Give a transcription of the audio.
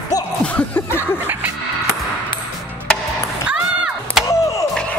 What?